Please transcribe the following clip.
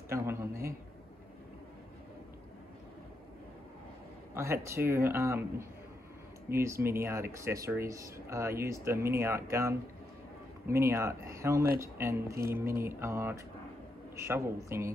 Going on there. I had to use MiniArt accessories. I used the MiniArt gun, MiniArt helmet, and the MiniArt shovel thingy.